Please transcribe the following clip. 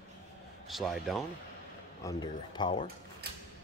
Slide down under power.